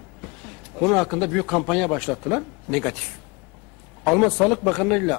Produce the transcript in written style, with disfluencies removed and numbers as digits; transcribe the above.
Bunun hakkında büyük kampanya başlattılar. Negatif. Alman Sağlık Bakanı ile